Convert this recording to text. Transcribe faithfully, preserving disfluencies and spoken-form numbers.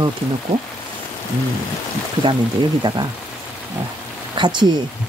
이렇게 넣고, 음, 그 다음에 이제 여기다가, 어, 같이.